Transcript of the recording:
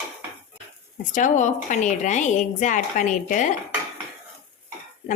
Stove off பண்ணிடுறேன். எக்ஸை add பண்ணிவிட்டு.